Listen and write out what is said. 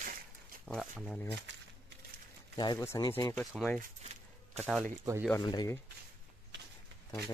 ᱚᱲᱟᱜ ᱠᱟᱱᱟ ᱱᱤᱭᱟᱹ᱾ ᱡᱟᱦᱟᱸᱭ ᱠᱚ ᱥᱟᱺᱜᱤᱧ ᱥᱟᱺᱜᱤᱧ ᱠᱷᱚᱱ ᱥᱚᱢᱚᱭ ᱠᱟᱴᱟᱣ ᱞᱟᱹᱜᱤᱫ ᱠᱚ ᱦᱤᱡᱩᱜᱼᱟ ᱱᱚᱸᱰᱮ ᱜᱮ᱾ ᱛᱚ ᱱᱚᱸᱰᱮ।